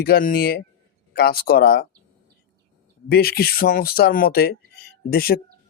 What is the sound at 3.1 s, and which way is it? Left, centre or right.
Speech, left.